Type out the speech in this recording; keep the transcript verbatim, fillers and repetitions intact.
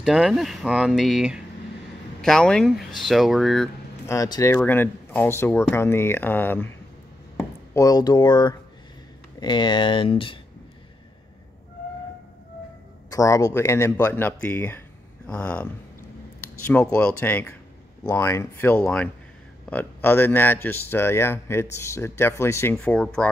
Done on the cowling. So we're uh, today we're gonna also work on the um, oil door and probably and then button up the um, smoke oil tank line, fill line. But other than that, just uh, yeah, it's it definitely seeing forward progress.